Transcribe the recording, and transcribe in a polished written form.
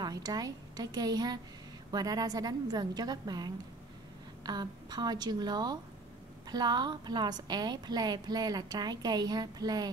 Loại trái trái cây ha. Và Dada sẽ đánh vần cho các bạn. Po chương lố, plo, plus e, ple, ple là trái cây ha, ple.